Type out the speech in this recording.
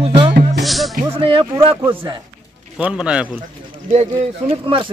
खुश नहीं है, पूरा खुश है। कौन बनाया पुल? देखिए सुमित कुमार।